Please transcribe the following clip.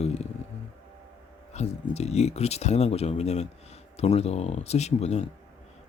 이제 이게 그렇지, 당연한 거죠. 왜냐하면 돈을 더 쓰신 분은.